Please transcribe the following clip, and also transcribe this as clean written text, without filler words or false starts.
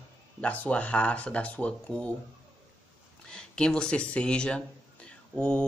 da sua raça, da sua cor, quem você seja. O